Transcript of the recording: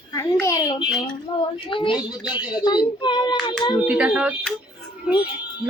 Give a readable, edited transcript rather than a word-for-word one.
লুটিটা খাও একটু।